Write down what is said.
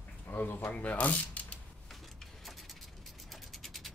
Also fangen wir an.